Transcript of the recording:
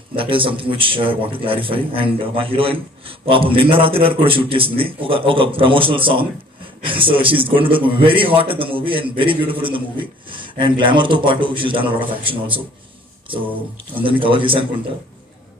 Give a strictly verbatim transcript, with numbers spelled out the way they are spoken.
That is something which I want clarify. And మా heroine పాపం నిన్న రాత్రి వరకు కూడా షూట్ చేసింది ఒక ఒక promotional song. So she's gonna look very hot in the movie and very beautiful in the movie. And గ్లామర్తో పాటు she's done lot of action also. So అందరినీ కవర్ చేసి అనుకుంటా.